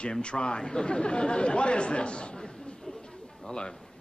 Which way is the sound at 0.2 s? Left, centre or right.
Left.